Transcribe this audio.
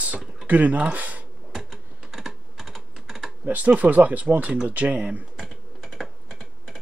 Good enough. It still feels like it's wanting the jam.